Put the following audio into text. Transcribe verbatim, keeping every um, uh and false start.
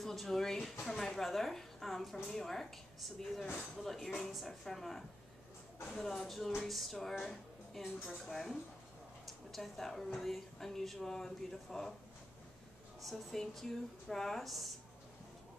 Jewelry from my brother um, from New York. So these are little earrings are from a little jewelry store in Brooklyn, which I thought were really unusual and beautiful. So thank you, Ross.